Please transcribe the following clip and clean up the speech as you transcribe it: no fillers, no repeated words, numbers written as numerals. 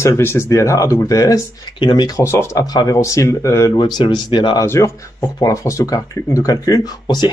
Services ديالها AWS، كاينه Microsoft à travers aussi ال web services ديالها Azure، donc pour la force de calcul aussi.